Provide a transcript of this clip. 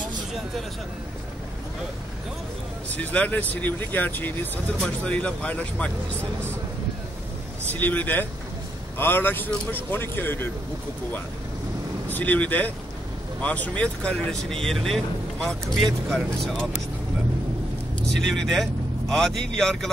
Enteresan. Sizlerle Silivri gerçeğini satır başlarıyla paylaşmak isteriz. Silivri'de ağırlaştırılmış 12 Eylül hukuku var. Silivri'de masumiyet karinesinin yerini mahkumiyet karinesi almış durumda. Silivri'de adil yargılama